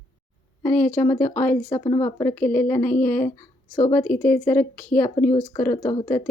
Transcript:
आणि याच्यामध्ये ऑइलचा पण वापर केलेला नाही आहे. सोबत इथे जर घी आपण यूज करत आहोत तर.